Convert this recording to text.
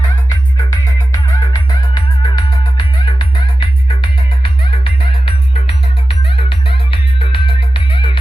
(no speech)